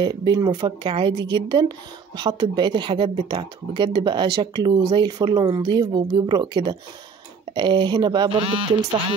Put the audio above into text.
بالمفك عادي جدا، وحطت بقية الحاجات بتاعته. بجد بقى شكله زي الفل ونضيف وبيبرق كده. هنا بقى برضو بتمسح.